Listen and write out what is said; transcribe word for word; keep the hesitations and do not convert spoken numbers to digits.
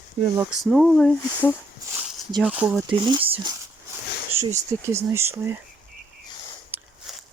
Релакснули, то дякувати лісу. Щось таке знайшли.